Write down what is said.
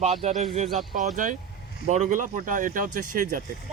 বাজারে যে জাত পাওয়া যায় বড় গোলাপ, ওটা এটা হচ্ছে সেই জাতের।